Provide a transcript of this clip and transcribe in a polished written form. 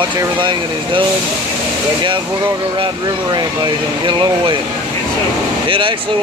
Watch everything that he's done. But guys, we're gonna go ride River Rampage and get a little wet. It actually